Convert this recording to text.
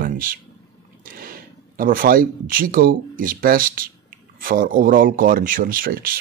Number 5, GEICO is best for overall car insurance rates.